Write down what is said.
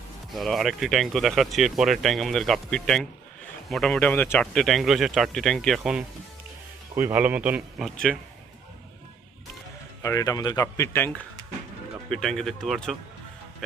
ধরো আরেকটি ট্যাঙ্কও দেখাচ্ছি। এরপরের ট্যাঙ্ক আমাদের গাপ্পির ট্যাঙ্ক। মোটামুটি আমাদের চারটে ট্যাঙ্ক রয়েছে, চারটি ট্যাঙ্কই এখন খুবই ভালো মতন হচ্ছে। আর এটা আমাদের গাপ্পির ট্যাঙ্ক। গাপ্পির ট্যাঙ্কে দেখতে পাচ্ছ।